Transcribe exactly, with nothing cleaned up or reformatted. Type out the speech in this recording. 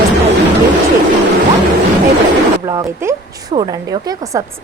వస్తాయి. లేట్ చేయకుండా ఇప్పుడైతే మన బ్లాగ్ అయితే చూడండి. ఓకే, ఒక సబ్స్.